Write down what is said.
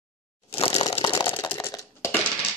(no speech)